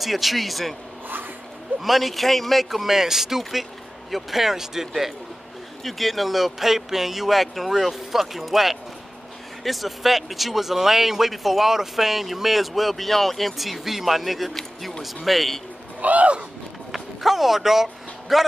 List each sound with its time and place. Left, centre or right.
0.0 s speech: centre
1.8 s speech: centre
16.0 s a sound: right
16.9 s speech: centre